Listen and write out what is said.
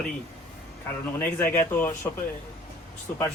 কারণ অনেক জায়গায় তো সুপার।